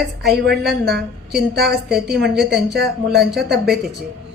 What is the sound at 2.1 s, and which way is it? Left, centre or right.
Speech, right.